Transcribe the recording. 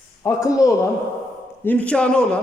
Akıllı olan, imkanı olan.